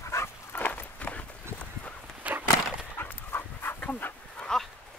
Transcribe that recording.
Kom. Ja.